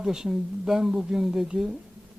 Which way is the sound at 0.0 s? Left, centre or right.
Centre.